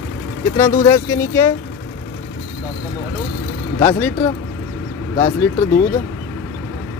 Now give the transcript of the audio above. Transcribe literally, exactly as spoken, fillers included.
कितना दूध है इसके नीचे? दस लीटर, दस लीटर दूध।